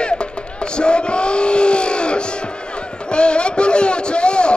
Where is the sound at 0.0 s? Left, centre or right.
Left.